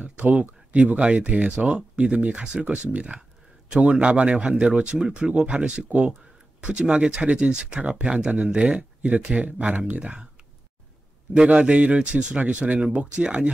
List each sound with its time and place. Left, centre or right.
0.0 s a sound: right
0.7 s speech: right
11.3 s speech: right